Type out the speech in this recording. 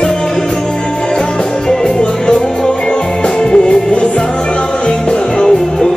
ผู้สาวยิ่งเรา